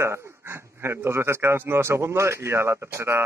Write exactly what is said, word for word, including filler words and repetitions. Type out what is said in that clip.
Dos veces quedando segundo y a la tercera.